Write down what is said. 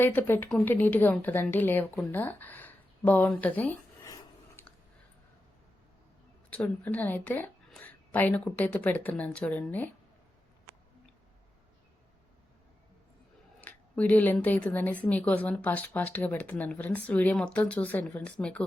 అయితే పెట్టుకుంటే నీట్గా ఉంటుందండి, లేవకుండా బాగుంటుంది. చూడండి ఫ్రెండ్స్, నేనైతే పైన కుట్టయితే పెడుతున్నాను చూడండి. వీడియో లెంత్ అవుతుంది అనేసి మీకోసమని ఫాస్ట్గా పెడుతున్నాను ఫ్రెండ్స్. వీడియో మొత్తం చూసాను ఫ్రెండ్స్, మీకు.